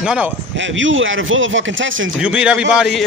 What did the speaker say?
No. Have you, out of all of our contestants, you beat everybody.